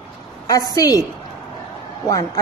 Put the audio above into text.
A seed. One.